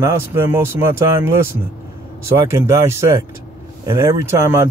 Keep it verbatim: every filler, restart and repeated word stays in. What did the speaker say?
I spend most of my time listening so I can dissect. And every time I